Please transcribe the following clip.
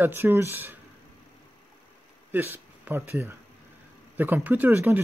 I choose this part here. The computer is going to